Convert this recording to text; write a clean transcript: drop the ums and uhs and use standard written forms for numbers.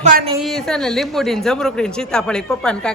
પપ્પાને ઈ છે ને લીંબુડી ને જમરૂખડી ને સીતાફળી પપ્પાને.